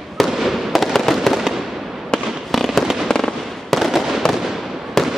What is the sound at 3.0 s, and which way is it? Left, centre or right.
Fireworks, centre.